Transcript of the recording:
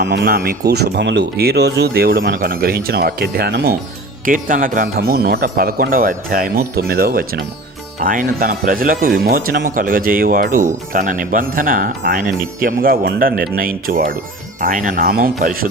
నామమున మీకు శుభములు. ఈరోజు దేవుడు మనకు అనుగ్రహించిన వాక్య ధ్యానము కీర్తనల గ్రంథము 111వ అధ్యాయము 9వ వచనము. ఆయన తన ప్రజలకు విమోచనము కలుగజేయువాడు, తన నిబంధన ఆయన నిత్యముగా ఉండ నిర్ణయించువాడు. ఆయన నామం పరిశుద్ధ.